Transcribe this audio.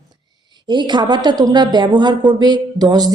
এই খাবারটা তোমরা ব্যবহার করবে 10।